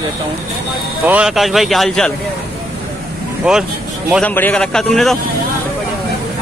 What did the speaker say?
लेता हूँ। और आकाश भाई क्या हाल चाल? और मौसम बढ़िया कर रखा तुमने तो।